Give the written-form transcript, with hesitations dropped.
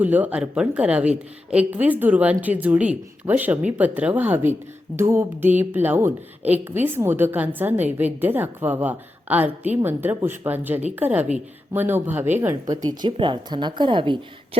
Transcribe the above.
फुलं अर्पण करावीत. 21 दुर्वांची जुडी व शमीपत्र व्हावीत. धूप दीप लावून 21 मोदकांचा नैवेद्य दाखवावा. आरती, मंत्रपुष्पांजली करावी. मनोभावे गणपतीची प्रार्थना करावी.